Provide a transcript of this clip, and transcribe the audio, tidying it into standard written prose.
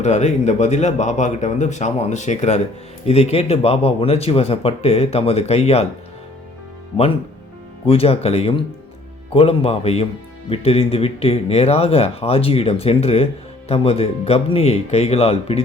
சொல்கிறாரு. இந்த பதிலை பாபா கிட்ட வந்து ஷாமா வந்து சேர்க்கிறாரு. இதை கேட்டு பாபா உணர்ச்சி வசப்பட்டு தமது கையால் மண் கூஜாக்களையும் கோலம்பாவையும் விட்டெறிந்து விட்டு நேராக ஹாஜியிடம் சென்று தமது கப்னியை கைகளால்